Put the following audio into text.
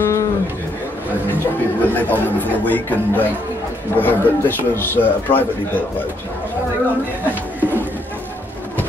And people would live on them for the week and go home. But this was a privately built boat. So.